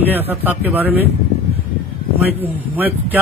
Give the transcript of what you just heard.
असद साहब के बारे में मैं क्या।